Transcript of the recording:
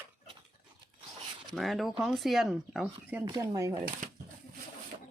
มาดูของเซียน เอาเซียนใหม่ก่อนเลย